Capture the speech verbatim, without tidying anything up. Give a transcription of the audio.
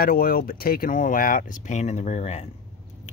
Oil, but taking oil out is pain in the rear end.